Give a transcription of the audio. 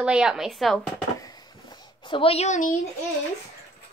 Layout myself. So what you'll need is